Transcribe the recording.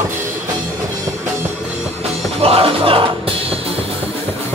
Sparta!